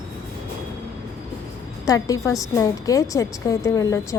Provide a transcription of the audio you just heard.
31st నైట్కే చర్చ్కి అయితే వెళ్ళొచ్చాము.